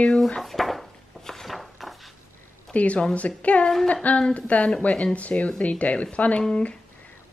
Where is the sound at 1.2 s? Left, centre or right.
Centre.